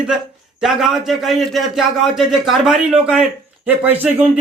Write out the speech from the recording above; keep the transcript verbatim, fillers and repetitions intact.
त्या गावाचे काही त्या, त्या गावाचे जे कारभारी लोक आहेत हे पैसे घेऊन.